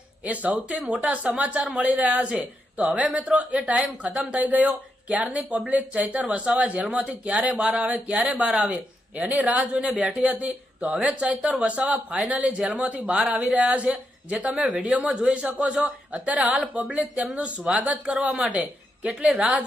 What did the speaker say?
એ સૌથી મોટા સમાચાર મળી રહ્યા છે. તો હવે મિત્રો, એ ટાઈમ ખતમ થઈ ગયો. ક્યારની પબ્લિક ચૈતર વસાવા જેલમાંથી ક્યારે બહાર આવે, ક્યારે બહાર આવે એની રાહ જોઈને બેઠી હતી. તો હવે ચૈતર વસાવા ફાઇનલી જેલમાંથી બહાર આવી રહ્યા છે, જે તમે વિડીયોમાં જોઈ શકો છો. અત્યારે હાલ પબ્લિક તેમનું સ્વાગત કરવા માટે કેટલી રાહ.